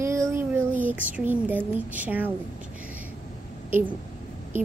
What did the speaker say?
Really, really extreme deadly challenge. A